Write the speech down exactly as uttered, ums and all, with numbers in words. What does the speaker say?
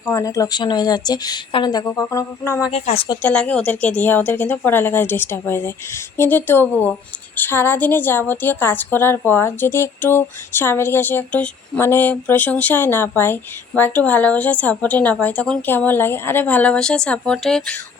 অনেক লোকসান হয়ে যাচ্ছে। কারণ দেখো, কখনো কখনো আমাকে কাজ করতে লাগে ওদেরকে দিয়ে, ওদের কিন্তু পড়ালেখায় ডিস্টার্ব হয়ে যায়। কিন্তু তবুও সারাদিনে যাবতীয় কাজ করার পর যদি একটু স্বামীর কাছে একটু মানে প্রশংসায় না পাই বা একটু ভালোবাসা সাপোর্টে না পাই, তখন কেমন লাগে? আরে ভালোবাসা সাপোর্টে।